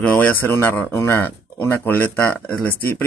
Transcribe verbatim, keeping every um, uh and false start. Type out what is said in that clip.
Primero voy a hacer una, una, una coleta.